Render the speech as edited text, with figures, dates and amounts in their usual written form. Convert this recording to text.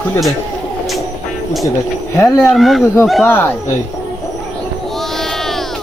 খুলে দেখ, উঠে দেখ। হেলে আর মুখ কেউ পায়। এই।